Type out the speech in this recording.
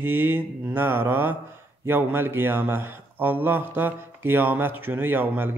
nara yevməl qiyamə. Allah da qiyamət günü, yevməl.